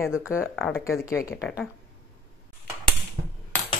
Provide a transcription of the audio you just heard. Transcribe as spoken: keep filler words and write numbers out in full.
ഇതൊക്കെ അടക്കി ഒതുക്കി വെക്കട്ടെ കേട്ടോ.